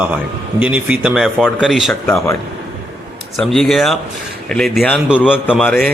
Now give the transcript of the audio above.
હોય, જેની ફી તમે એફોર્ડ કરી શકતા હોય. સમજી ગયા? એટલે ધ્યાનપૂર્વક તમારે.